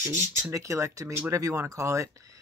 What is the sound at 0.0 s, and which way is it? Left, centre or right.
Speech, right.